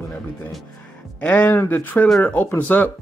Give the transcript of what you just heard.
And everything. And the trailer opens up.